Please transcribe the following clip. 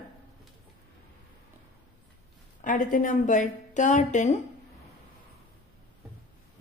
அடுத்து நம்பர் 13.